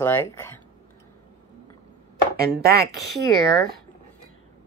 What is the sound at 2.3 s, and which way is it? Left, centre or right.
Speech, right.